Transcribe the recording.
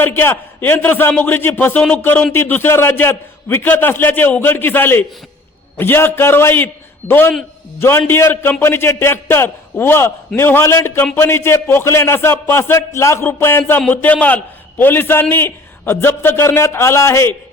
सारख्या यंत्रसामुग्रीची फसवणूक करून ती दुसऱ्या राज्यात विकत असल्याचे उघडकीस आले. या कारवाईत दोन जॉन डिअर कंपनीचे ट्रॅक्टर व न्यू हॉलंड कंपनीचे पोकलँड असा 65 लाख रुपयांचा मुद्देमाल पोलिसांनी जप्त करण्यात आला आहे.